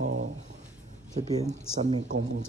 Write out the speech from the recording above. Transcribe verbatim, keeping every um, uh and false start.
哦，这边上面供奉。